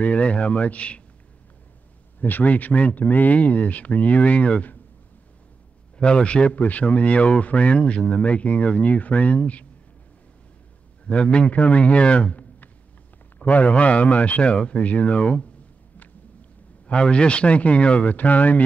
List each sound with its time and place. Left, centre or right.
0.0 s a man's voice: left
2.1 s speech: left
5.9 s speech: centre
11.1 s speech: left
16.8 s speech: centre